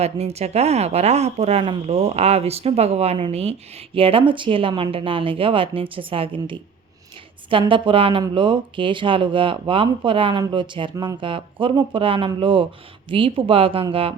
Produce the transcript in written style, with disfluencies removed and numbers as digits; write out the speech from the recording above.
వర్ణించగా, వరాహ పురాణంలో ఆ విష్ణు భగవానుని ఎడమ చీల మండలానిగా వర్ణించసాగింది. స్కంద పురాణంలో కేశాలుగా, వామ పురాణంలో చర్మంగా, కూర్మ పురాణంలో వీపు భాగంగా,